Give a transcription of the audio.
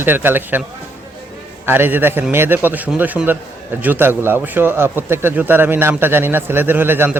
Collection. আর এই যে দেখেন মেয়েদের কত সুন্দর সুন্দর জুতাগুলো। অবশ্য প্রত্যেকটা জুতার আমি নামটা জানি না, ছেলেদের হলে জানতে।